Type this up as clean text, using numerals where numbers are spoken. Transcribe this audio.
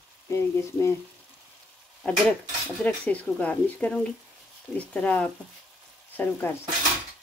मैं इसमें अदरक से इसको गार्निश करूँगी। तो इस तरह आप सर्व कर सकते हैं।